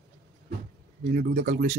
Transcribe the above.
When you do the calculation.